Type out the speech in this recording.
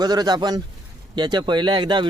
अगोदरच आपण याच्या पहिल्या एकदा.